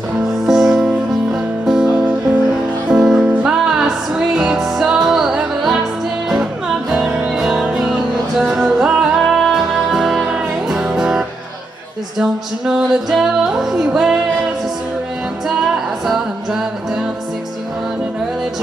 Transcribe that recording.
My sweet soul everlasting, my very own eternal life. 'Cause don't you know the devil, he wears a suit and tie. I saw him driving down the 61 in early July.